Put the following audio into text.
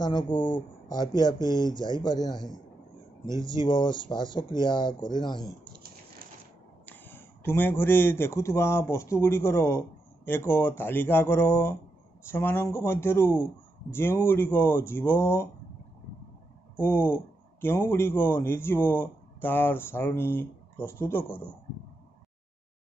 ସ୍ଥାନକୁ ଆପେ ଆପେ ଯାଇପାରେ ନାହିଁ। ନିର୍ଜୀବ ଶ୍ୱାସକ୍ରିୟା କରେ ନାହିଁ। ତୁମେ ଘରେ ଦେଖୁଥିବା ବସ୍ତୁଗୁଡ଼ିକର ଏକ ତାଲିକା କର। ସେମାନଙ୍କ ମଧ୍ୟରୁ ଯେଉଁଗୁଡ଼ିକ ଜୀବ ଓ କେଉଁଗୁଡ଼ିକ ନିର୍ଜୀବ, ତାର ସାରଣୀ ପ୍ରସ୍ତୁତ କର।